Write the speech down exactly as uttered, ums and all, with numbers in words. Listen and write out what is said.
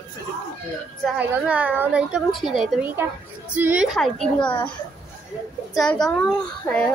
就係咁啦，我哋今次嚟到依家主題店啦，就係咁咯，係啊。